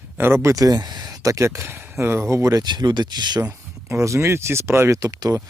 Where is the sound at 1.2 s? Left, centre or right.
Right.